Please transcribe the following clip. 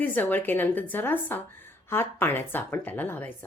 जवळ केल्यानंतर जरासा हात पाण्याचा आपण त्याला लावायचा.